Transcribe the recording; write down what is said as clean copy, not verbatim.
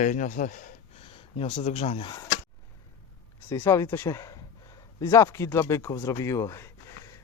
Niosę do grzania. Z tej soli to się lizawki dla byków zrobiło.